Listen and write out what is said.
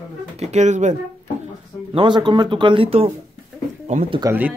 ¿Qué quieres ver? ¿No vas a comer tu caldito? Come tu caldito.